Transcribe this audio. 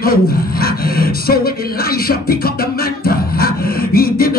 Over. So when Elisha picked up the mantle, he didn't